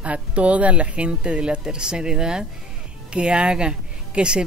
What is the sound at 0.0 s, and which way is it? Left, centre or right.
Speech, right.